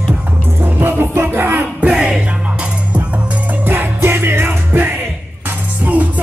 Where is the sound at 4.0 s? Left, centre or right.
Right.